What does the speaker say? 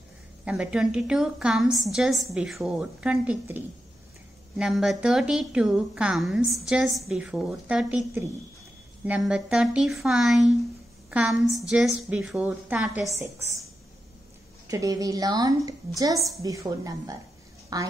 Number 22 comes just before 23. Number 32 comes just before 33. Number 35 comes just before 36. Today we learned just before number. I